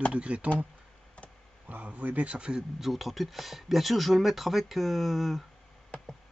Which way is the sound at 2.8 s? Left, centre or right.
Centre.